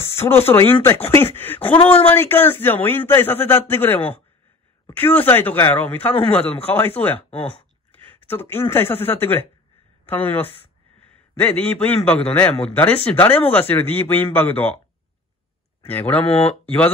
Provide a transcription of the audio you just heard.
そろそろ引退、この馬に関してはもう引退させたってくれ、もう。9歳とかやろ。頼むわ、ちょっともうかわいそうや。うん。ちょっと引退させたってくれ。頼みます。で、ディープインパクトね。もう誰もが知るディープインパクト。ね、これはもう言わず